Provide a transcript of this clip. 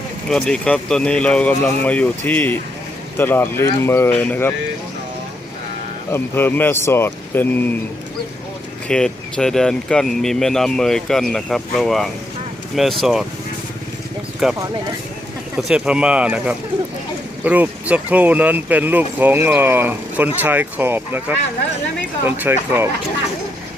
สวัสดีครับ ตอนนี้เรากำลังมาอยู่ที่ ตลาดริมเมยนะครับ อำเภอแม่สอดเป็น เขตชายแดนกั้นมีแม่น้ำเมยกั้นนะครับ ระหว่างแม่สอด กับ ประเทศพม่านะครับ รูปสักครู่นั้นเป็นรูปของ คนชายขอบนะครับ คนชายขอบ